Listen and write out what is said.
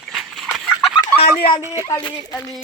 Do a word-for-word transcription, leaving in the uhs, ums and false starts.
खाली खाली खाली खाली.